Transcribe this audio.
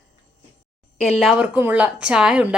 എല്ലാവർക്കുമുള്ള ചായ.